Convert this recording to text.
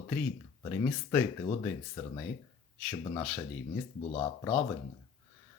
Потрібно перемістити один сірник, щоб наша рівність була правильною.